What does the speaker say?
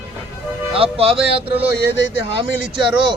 ఆ పాదయాత్రలో ఏదైతే హామీలు ఇచ్చారో.